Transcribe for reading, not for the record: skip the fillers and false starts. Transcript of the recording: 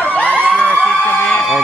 Not sure if she's gonna be.